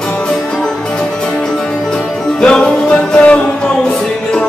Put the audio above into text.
Though I know won't say no.